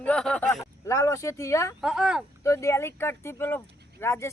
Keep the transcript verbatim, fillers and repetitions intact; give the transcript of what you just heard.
લાલ ઓશેથી હા? હા. તો ડેલી કટ થી પેલો રાજેશ.